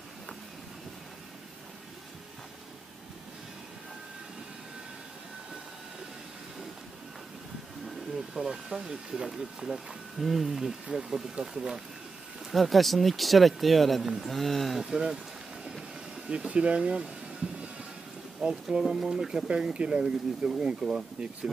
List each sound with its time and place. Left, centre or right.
8.4 s speech: centre
12.4 s speech: centre
14.8 s speech: centre
16.3 s speech: right